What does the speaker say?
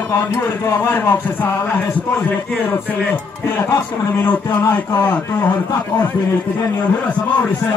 Joka on juuri tuolla varvauksessa lähdössä toiselle kierrokselle. Vielä 20 minuuttia on aikaa tuohon cut-offiin, eli Jenni on hyvässä vauhdissa.